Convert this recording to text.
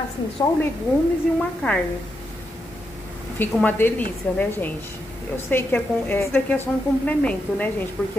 Assim, só legumes e uma carne. Fica uma delícia, né, gente? Eu sei que esse daqui é só um complemento, né, gente? Porque